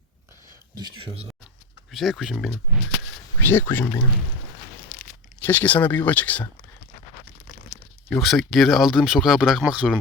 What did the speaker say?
Diş düşüyoruz. Güzel kuşum benim. Güzel kuşum benim. Keşke sana bir yuva çıksa. Yoksa geri aldığım sokağa bırakmak zorunda.